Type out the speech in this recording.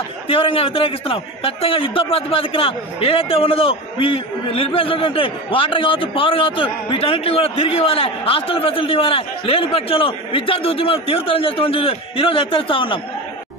తీవ్రంగా వ్యతిరేకిస్తున్నాం. ఖచ్చితంగా యుద్ధ ప్రాతిపదికన ఏదైతే ఉన్నదో నిలిపేసినటువంటి వాటర్ కావచ్చు, పవర్ కావచ్చు, వీటన్నిటిని కూడా తిరిగి ఇవ్వాలి, హాస్టల్ ఫెసిలిటీ ఇవ్వాలి. లేని పక్షంలో విద్యార్థి ఉద్యమాలు తీవ్రతరం చేస్తామని ఈరోజు హెచ్చరిస్తా ఉన్నాం.